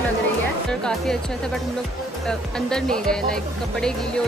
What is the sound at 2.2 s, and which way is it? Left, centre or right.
Speech, centre.